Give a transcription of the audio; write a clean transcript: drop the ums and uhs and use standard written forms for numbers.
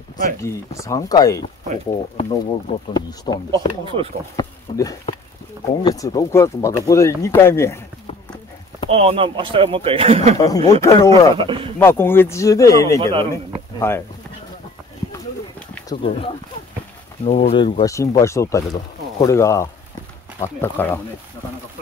月3回ここ登ることにしとんですよ。あ、そうですか。で、今月6月またこれで2回目や。ああ、明日はもう一回。もう一回登らなあかん。まあ今月中でええねんけどね。はい。ちょっと登れるか心配しとったけど、これがあったから。